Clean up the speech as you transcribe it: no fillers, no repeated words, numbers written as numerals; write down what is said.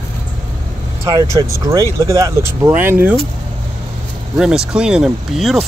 Tire tread's great. Look at that, looks brand new. Rim is clean and in beautiful.